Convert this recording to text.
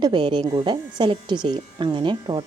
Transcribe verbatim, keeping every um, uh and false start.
പേരെയും കൂടെ സെലക്ട് ചെയ്യും. അങ്ങനെ.